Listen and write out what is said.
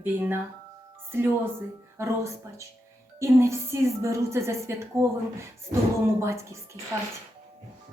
Війна, сльози, розпач, і не всі зберуться за святковим столом у батьківській хаті.